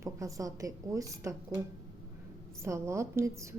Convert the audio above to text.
Показати ось таку салатницю.